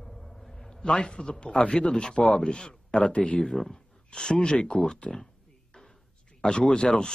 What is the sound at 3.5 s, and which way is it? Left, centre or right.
Speech, centre.